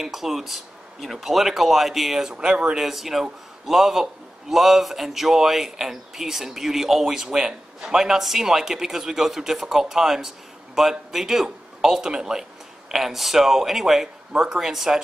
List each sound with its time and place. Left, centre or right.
0.0 s speech: centre